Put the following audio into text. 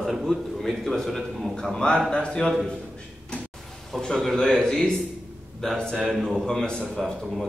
بود. امید که به صورت مکمل درس یاد گرفته باشید. خب شاگردای عزیز، درس نهم صنف هفتم.